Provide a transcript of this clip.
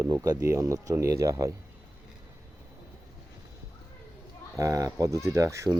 নৌকা দিয়ে অন্যত্র নিয়ে যাওয়া হয়। পদ্ধতিটা সুন্দর।